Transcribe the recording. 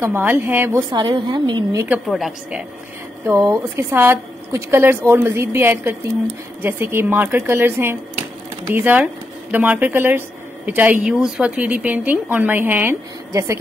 कमाल है वो सारे जो है ना मेरी मेकअप प्रोडक्ट्स का है। तो उसके साथ कुछ कलर्स और मजीद भी ऐड करती हूँ, जैसे कि मार्कर कलर्स हैं। These are the marker colours which I use for 3D painting on my hand. जैसा कि।